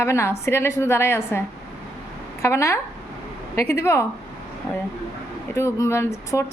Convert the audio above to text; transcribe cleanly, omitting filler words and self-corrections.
খাবে না, সিরিয়ালে শুধু দাঁড়াই আছে। খাবে না, রেখে দিব। একটু মানে ছোট।